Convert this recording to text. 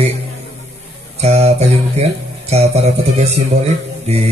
Ka payungkeun ka para petugas simbolik di.